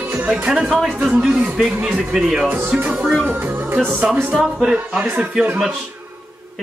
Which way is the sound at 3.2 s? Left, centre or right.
Right.